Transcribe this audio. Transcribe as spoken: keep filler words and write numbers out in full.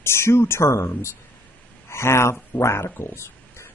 Two terms have radicals.